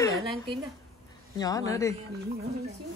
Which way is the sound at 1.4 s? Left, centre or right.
Centre.